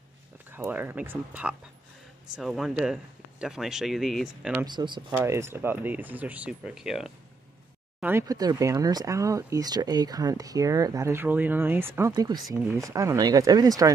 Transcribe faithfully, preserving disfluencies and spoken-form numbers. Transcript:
Of color. It makes them pop. So I wanted to definitely show you these, and I'm so surprised about these. These are super cute. Finally put their banners out. Easter egg hunt here. That is really nice. I don't think we've seen these. I don't know, you guys. Everything's starting.